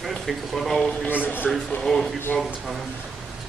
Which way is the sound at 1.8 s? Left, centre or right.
Centre.